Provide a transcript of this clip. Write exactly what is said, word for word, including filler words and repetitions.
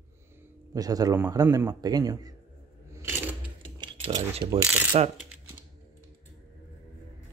Puedes hacerlo más grandes, más pequeños. Esto de aquí se puede cortar.